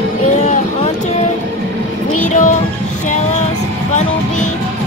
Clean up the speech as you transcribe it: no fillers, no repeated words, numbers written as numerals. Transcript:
Haunter, Weedle, Shellos, Bunnelby,